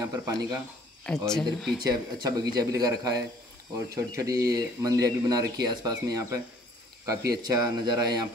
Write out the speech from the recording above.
यहाँ पर पानी का। और इधर पीछे अच्छा बगीचा भी लगा रखा है और छोटी छोटी मंदिरें भी बना रखी है आसपास में। यहाँ पर काफ़ी अच्छा नज़ारा है यहाँ पर।